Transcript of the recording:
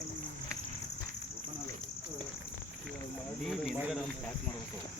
ಇಲ್ಲಿ ಹಿಂದ್ಗಡೆ ಒಂದು ಪ್ಯಾಕ್ ಮಾಡ್ಬೇಕು.